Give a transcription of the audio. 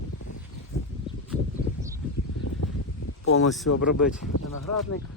Повністю обробити виноградник.